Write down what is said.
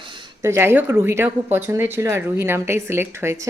তো যাই হোক, রুহিটাও খুব পছন্দের ছিল আর রুহি নামটাই সিলেক্ট হয়েছে।